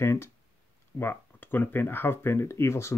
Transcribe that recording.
Paint, well, I'm going to paint, I have painted Evilson